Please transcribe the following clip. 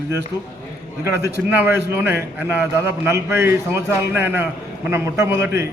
చేస్తూ, ఎందుకంటే అతి చిన్న వయసులోనే ఆయన దాదాపు 40 సంవత్సరాలనే ఆయన మన మొట్టమొదటి.